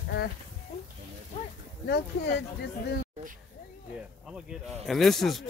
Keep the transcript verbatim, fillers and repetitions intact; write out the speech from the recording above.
Uh, no kids, just Zoom. Yeah, I'm gonna get. Uh, And this is